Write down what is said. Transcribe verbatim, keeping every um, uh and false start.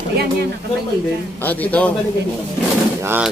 Ayan, yan. Nakamay ka. Ah, dito. Yan.